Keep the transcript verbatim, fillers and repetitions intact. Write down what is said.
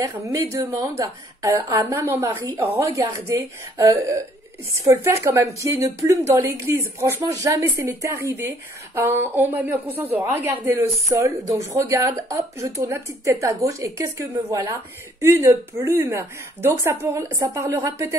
Mes demandes euh, à Maman Marie, regardez, euh, il faut le faire quand même, qu'il y ait une plume dans l'église. Franchement, jamais ça m'était arrivé. Euh, on m'a mis en conscience de regarder le sol. Donc je regarde, hop, je tourne la petite tête à gauche et qu'est-ce que me voilà? Une plume. Donc ça, ça parlera peut-être.